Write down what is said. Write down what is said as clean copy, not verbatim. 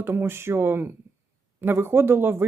Тому що не виходило.